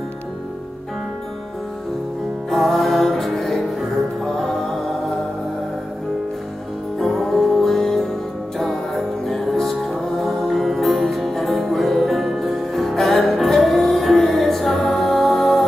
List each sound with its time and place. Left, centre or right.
2.5 s music: centre
7.0 s music: centre